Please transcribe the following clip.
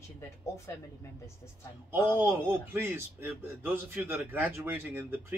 That all family members this time. Oh, please, those of you that are graduating in the